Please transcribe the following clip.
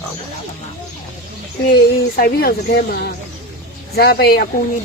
ဒီ စစ်ဘေးရှောင်စခန်းမှာ ဇာပိုင် အကူအညီ